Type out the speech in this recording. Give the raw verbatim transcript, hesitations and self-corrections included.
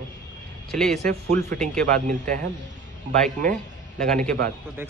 चलिए इसे full fitting के बाद मिलते हैं बाइक में लगाने के बाद। तो देख।